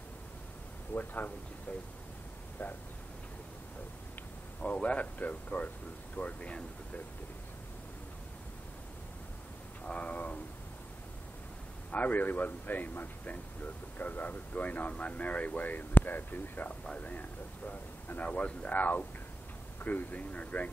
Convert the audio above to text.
What time would you say that taking place? Well, that, of course, was toward the end of the 50s. I really wasn't paying much attention to it because I was going on my merry way in the tattoo shop by then. That's right. And I wasn't out cruising or drinking.